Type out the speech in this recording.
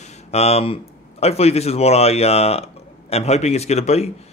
Hopefully this is what I am hoping it's going to be.